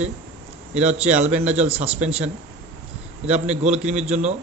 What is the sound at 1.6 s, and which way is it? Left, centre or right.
Speech, right.